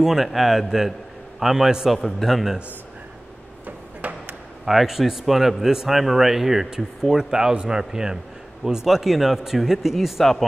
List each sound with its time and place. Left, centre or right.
0.0 s a man's voice: centre
2.0 s speech: centre
3.6 s a sound: right
4.6 s a man's voice: centre